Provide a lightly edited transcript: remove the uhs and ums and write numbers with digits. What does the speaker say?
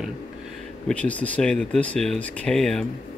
Which is to say that this is Km.